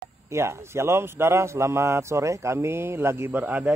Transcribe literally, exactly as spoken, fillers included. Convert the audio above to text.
Ya, shalom saudara, selamat sore. Kami lagi berada